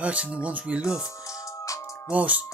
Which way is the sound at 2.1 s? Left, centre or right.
Right.